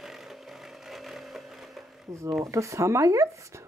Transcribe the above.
So, das haben wir jetzt.